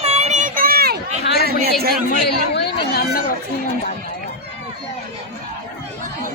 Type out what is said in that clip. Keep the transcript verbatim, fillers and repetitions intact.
સારું, પણ એક મળેલી હોય ને, આમ નકરો.